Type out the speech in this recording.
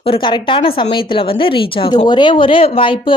ஒரு கரெக்டான சமயத்தில் வந்து ரீச் ஆகும். இது ஒரே ஒரு வாய்ப்பு.